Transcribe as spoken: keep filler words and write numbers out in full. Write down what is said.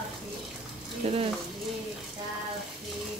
Terus.